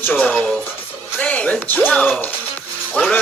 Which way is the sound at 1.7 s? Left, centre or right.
Left.